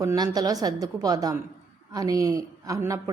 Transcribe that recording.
ఉన్నంతలో సర్దుకుపోదాం అని అన్నప్పుడు.